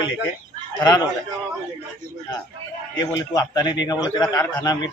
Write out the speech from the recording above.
लेके फरार हो गए। हाँ, ये बोले तू हफ्ता नहीं देगा, बोले तेरा कारखाना में।